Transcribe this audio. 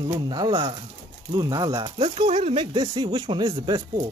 Lunala. Lunala. Let's go ahead and make this, see which one is the best pull.